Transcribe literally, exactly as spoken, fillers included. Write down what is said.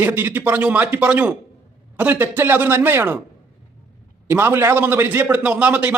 അദ്ദേഹം തിരുത്തി പറഞ്ഞു, മാറ്റി പറഞ്ഞു. അതൊരു തെറ്റല്ല, അതൊരു നന്മയാണ്. ഇമാമുൽ അഅ്ളം എന്ന് പരിചയപ്പെടുത്തുന്ന ഒന്നാമത്തെ.